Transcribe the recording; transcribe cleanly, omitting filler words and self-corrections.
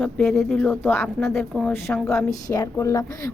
পেরে দিল। তো আপনাদের সঙ্গে আমি শেয়ার করলাম।